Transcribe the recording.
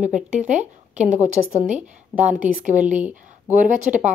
పెట్టితే కిందకు వచ్చేస్తుంది. దాన్ని తీసుకువెళ్ళి గోరువెచ్చటి.